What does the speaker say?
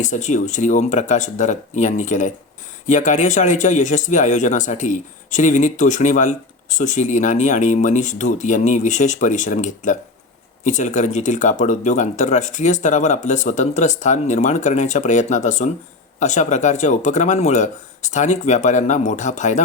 सचिव श्री ओमप्रकाश दरक यांनी केलंय. या कार्यशाळेच्या यशस्वी आयोजनासाठी श्री विनीत तोष्णीवाल, सुशील इनानी आणि मनीष धूत यांनी विशेष परिश्रम घेतलं. इचलकरंजीतील कापड उद्योग आंतरराष्ट्रीय स्तरावर आपलं स्वतंत्र स्थान निर्माण करण्याच्या प्रयत्नात असून अशा प्रकारच्या उपक्रमांमुळे स्थानिक व्यापाऱ्यांना मोठा फायदा.